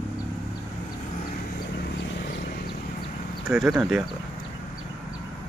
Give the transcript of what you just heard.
Cười rất là đẹp ạ.